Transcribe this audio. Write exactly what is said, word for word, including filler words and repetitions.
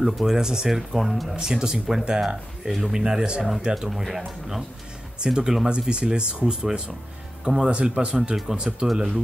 Lo podrías hacer con ciento cincuenta eh, luminarias en un teatro muy grande, ¿no? Siento que lo más difícil es justo eso. ¿Cómo das el paso entre el concepto de la luz?